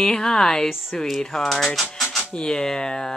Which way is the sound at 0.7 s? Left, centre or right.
Centre.